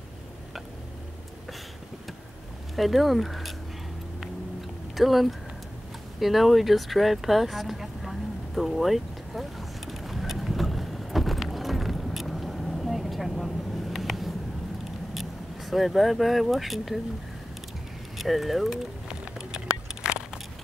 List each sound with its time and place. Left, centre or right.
2.7 s speech: centre
4.9 s speech: centre
6.1 s a sound: centre
15.1 s speech: centre
18.1 s speech: centre
19.0 s a sound: centre